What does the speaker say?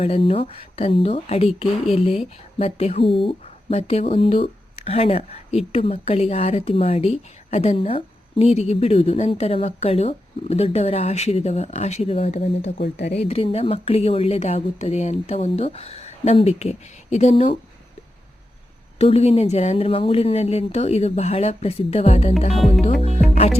ಗಳನ್ನು ತಂದು ಅಡಿಕೆ ಎಲೆ ಮತ್ತು ಹೂವು ಮತ್ತು ಒಂದು ಹಣ ಇಟ್ಟು ಮಕ್ಕಳಿಗೆ ಆರತಿ ಮಾಡಿ ಅದನ್ನು ನೀರಿಗೆ ಬಿಡುವುದು. ನಂತರ ಮಕ್ಕಳು ದೊಡ್ಡವರ ಆಶೀರ್ವಾದವನ್ನು ತಗೊಳ್ತಾರೆ. ಇದರಿಂದ ಮಕ್ಕಳಿಗೆ ಒಳ್ಳೆಯದಾಗುತ್ತದೆ ಅಂತ ಒಂದು ನಂಬಿಕೆ. ಇದನ್ನು ತುಳುವಿನ ಜನ, ಅಂದರೆ ಮಂಗಳೂರಿನಲ್ಲಂತೂ ಇದು ಬಹಳ ಪ್ರಸಿದ್ಧವಾದಂತಹ ಒಂದು ಆಚರಣೆ.